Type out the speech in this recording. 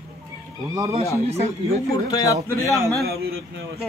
Onlardan şimdi sen üretiyorsun, Yumurta yaptıracağım mı? Abi üretmeye başladı.